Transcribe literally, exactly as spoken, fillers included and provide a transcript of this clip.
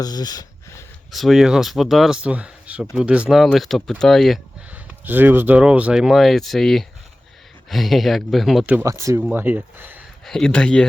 Своє господарство, щоб люди знали, хто питає, жив, здоров, займається і якби мотивацію має і дає.